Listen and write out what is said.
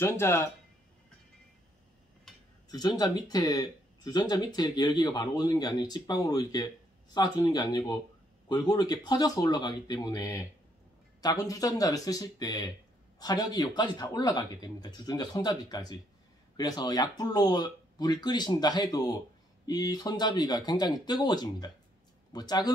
주전자 밑에 이렇게 열기가 바로 오는 게 아니고 직방으로 이렇게 쏴주는 게 아니고 골고루 이렇게 퍼져서 올라가기 때문에 작은 주전자를 쓰실 때 화력이 여기까지 다 올라가게 됩니다. 주전자 손잡이까지. 그래서 약불로 물을 끓이신다 해도 이 손잡이가 굉장히 뜨거워집니다. 뭐 작은